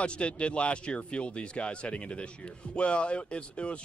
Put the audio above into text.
Much did last year fuel these guys heading into this year? Well, it was.